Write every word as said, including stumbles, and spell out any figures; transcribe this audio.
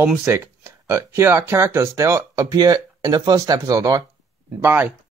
Homesick. Uh, here are characters. They all appear in the first episode. Alright, bye.